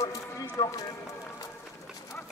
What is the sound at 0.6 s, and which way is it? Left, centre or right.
Speech, left.